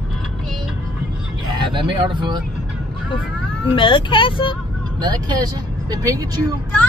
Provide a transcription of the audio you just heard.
Ja, hvad mere har du fået? Madkasse? Madkasse med Pikachu.